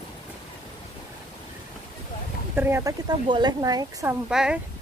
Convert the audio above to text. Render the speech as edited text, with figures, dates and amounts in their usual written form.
Ternyata kita boleh naik sampai